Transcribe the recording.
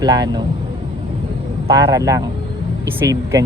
Plano para lang i-save ka.